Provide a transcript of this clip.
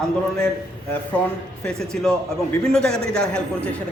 আন্দোলনের ফ্রন্ট ফেসে ছিল এবং বিভিন্ন জায়গা থেকে যারা হেল্প করেছে সেটা।